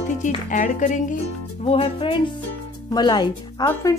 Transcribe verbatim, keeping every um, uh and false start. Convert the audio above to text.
चीज़ add करेंगे वो है फ्रेंड्स मलाई। आप फ्रेंड्स।